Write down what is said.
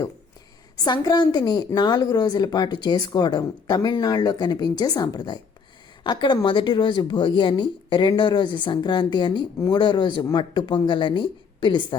సంక్రాంతిని 4 రోజుల పాటు చేసుకోవడం తమిళనాడులో కనిపించే సాంప్రదాయం. అక్కడ మొదటి రోజు భోగి అని, రెండో రోజు సంక్రాంతి అని, మూడో రోజు మట్టు పొంగలని పిలుస్తారు.